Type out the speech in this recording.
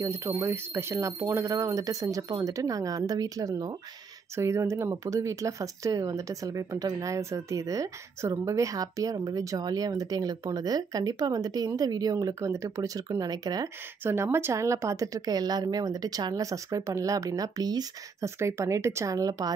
வந்துட்டு ரொம்பவே ஸ்பெஷல். நான் போன தடவை வந்துட்டு செஞ்சப்போ வந்துட்டு நாங்கள் அந்த வீட்டில் இருந்தோம். ஸோ இது வந்து நம்ம புது வீட்டில் ஃபஸ்ட்டு வந்துட்டு செலிப்ரேட் பண்ணுற விநாயகர் சதுர்த்தி இது. ஸோ ரொம்பவே ஹாப்பியாக ரொம்பவே ஜாலியாக வந்துட்டு எங்களுக்கு போனது. கண்டிப்பாக வந்துட்டு இந்த வீடியோ உங்களுக்கு வந்துட்டு பிடிச்சிருக்குன்னு நினைக்கிறேன். ஸோ நம்ம சேனலை பார்த்துட்டு இருக்க எல்லாருமே வந்துட்டு சேனலை சப்ஸ்கிரைப் பண்ணல அப்படின்னா ப்ளீஸ் சப்ஸ்கிரைப் பண்ணிவிட்டு சேனலை பாருங்கள்.